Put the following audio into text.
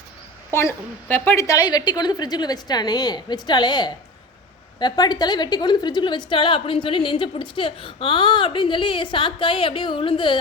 போன வெப்பாடி தலையை வெட்டி கொண்டு வந்து ஃப்ரிட்ஜுக்குள்ளே வச்சுட்டாளே, வெப்பாடி தலையை வெட்டி கொண்டு வந்து ஃப்ரிட்ஜுக்குள்ளே வச்சுட்டாளா அப்படின்னு சொல்லி நெஞ்சை பிடிச்சிட்டு ஆ அப்படின்னு சொல்லி ஷாக்காகி அப்படியே உளுந்து.